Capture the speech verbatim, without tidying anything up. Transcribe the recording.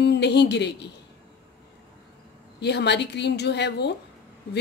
नहीं गिरेगी। ये हमारी क्रीम जो है वो।